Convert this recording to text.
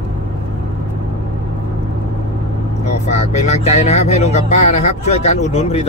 ก็ฝากเป็นกำลังใจนะครับ ให้ลุงกับป้านะครับ ช่วยกันอุดหนุนผลิต